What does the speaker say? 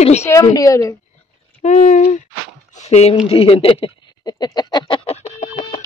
Same DNA. Same DNA.